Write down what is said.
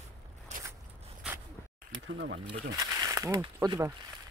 이 참나무 맞는 거죠? 어, 어디 봐.